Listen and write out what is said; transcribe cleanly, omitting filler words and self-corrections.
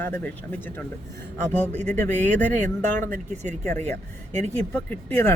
വിഷമിച്ചിട്ടുണ്ട്. അപ്പം ഇതിന്റെ വേദന എന്താണെന്ന് എനിക്ക് ശരിക്കറിയാം. എനിക്കിപ്പോൾ കിട്ടിയതാണ്.